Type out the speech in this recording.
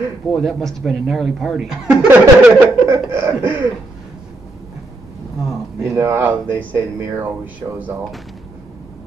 Boy, that must have been a gnarly party. Oh, man. You know how they say the mirror always shows all.